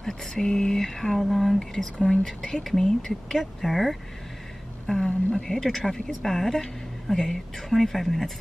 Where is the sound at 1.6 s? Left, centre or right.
Centre.